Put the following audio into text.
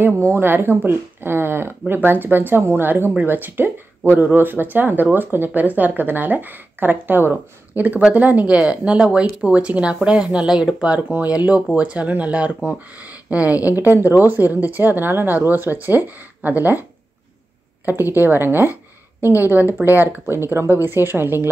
3 அருகம்புல் இப்படி பஞ்ச் பஞ்சாக 3 அருகம்புல் வச்சுட்டு ஒரு ரோஸ் வச்சா அந்த ரோஸ் கொஞ்சம் பெருசாக இருக்கிறதுனால கரெக்டாக வரும். இதுக்கு பதிலாக நீங்கள் நல்லா ஒயிட் பூ வச்சிங்கன்னா கூட நல்லா எடுப்பாக இருக்கும். எல்லோ பூ வச்சாலும் நல்லாயிருக்கும். என்கிட்ட இந்த ரோஸ் இருந்துச்சு, அதனால் நான் ரோஸ் வச்சு அதில் கட்டிக்கிட்டே வரேங்க. நீங்கள் இது வந்து பிள்ளையாருக்கு இன்றைக்கி ரொம்ப விசேஷம் இல்லைங்களா?